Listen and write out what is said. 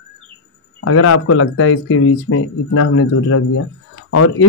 अगर आपको लगता है इसके बीच में इतना हमने दूरी रख दिया और इस।